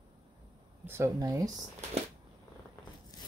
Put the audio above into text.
So nice.